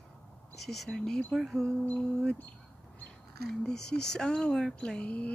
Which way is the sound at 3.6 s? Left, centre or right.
Centre.